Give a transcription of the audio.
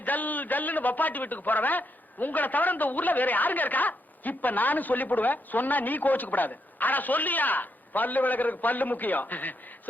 ஜல் ஜல்லுன்னு வப்பாட்டி வீட்டுக்கு போறவன் உங்களை தவிர இந்த ஊர்ல வேற யாருங்க இருக்கா? இப்ப நானும் சொல்லி போடுவேன், சொன்னா நீ கோச்சுக்கப்படாது. ஆனா சொல்லியா? பல்லு விளக்குறதுக்கு பல்லு முக்கியம்.